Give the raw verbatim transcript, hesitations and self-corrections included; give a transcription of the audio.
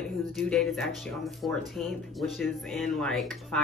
Whose due date is actually on the fourteenth, which is in like five.